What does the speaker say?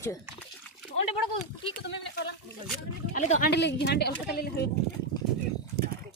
ᱚᱸᱰᱮ ᱵᱚᱲᱚ ᱠᱚ ᱯᱩᱠᱷᱨᱤ ᱠᱚ ᱫᱚᱢᱮ ᱢᱮᱱᱟᱜ ᱠᱚᱣᱟ᱾ ᱟᱞᱮ ᱫᱚ ᱦᱟᱸᱰᱮ ᱞᱮ, ᱦᱟᱸᱰᱮ ᱚᱞᱯᱚ ᱛᱟᱞᱮ ᱞᱮ ᱦᱩᱭᱩᱜ᱾